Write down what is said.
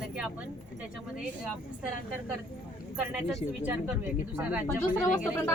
की आपण त्याच्यामध्ये स्थलांतर करण्याचाच विचार करूया की दुसऱ्या राज्यामध्ये वगैरे.